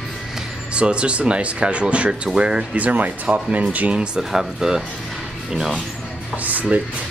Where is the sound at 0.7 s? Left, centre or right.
Right.